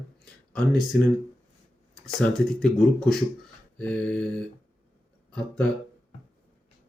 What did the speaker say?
Annesinin sentetikte grup koşup hatta.